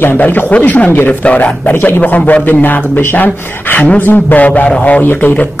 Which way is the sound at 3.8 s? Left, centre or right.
Left.